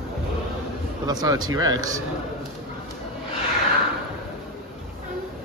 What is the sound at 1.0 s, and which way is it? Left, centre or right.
Speech, centre.